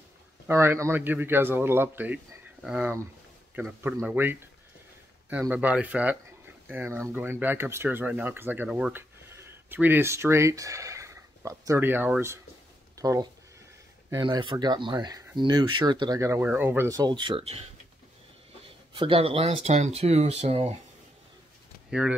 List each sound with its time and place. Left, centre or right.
0.5 s speech: centre
18.9 s speech: right